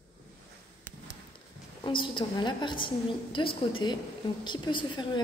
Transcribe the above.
Ensuite, on a la partie nuit de ce côté, donc qui peut se fermer.